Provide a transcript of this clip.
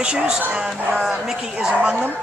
Issues, and Mickey is among them.